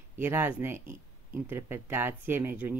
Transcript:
i razne interpretacije među